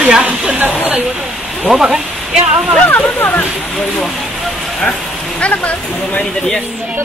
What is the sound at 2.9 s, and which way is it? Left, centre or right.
Speech, left.